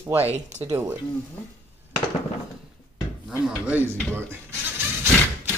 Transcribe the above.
Way to do it. Mm-hmm. I'm not lazy, but.